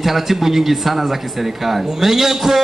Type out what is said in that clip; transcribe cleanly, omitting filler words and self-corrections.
Taratibu nyingi sana za kiserikali. Mumenye ko.